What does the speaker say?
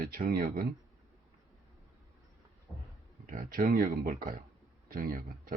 정의역은, 자, 정의역은 뭘까요? 정의역은. 자,